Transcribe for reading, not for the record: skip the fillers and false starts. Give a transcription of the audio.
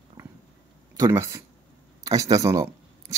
撮ります。明日その。